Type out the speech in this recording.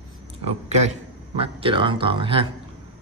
Ok, mất chế độ an toàn rồi ha.